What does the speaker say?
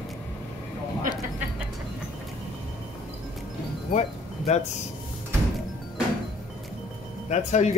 What? That's how you